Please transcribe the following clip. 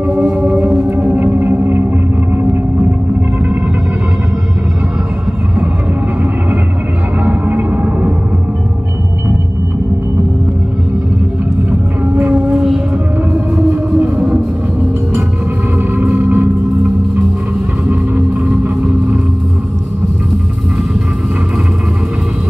(no speech)